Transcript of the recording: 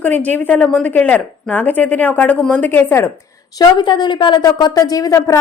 జీవితంలో ముందుకెళ్లారు. నాగచైతన్య ఒక అడుగు ముందుకేశాడు. శోభితా ధూళిపాలతో కొత్త జీవితం.